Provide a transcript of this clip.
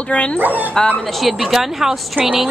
And that she had begun house training.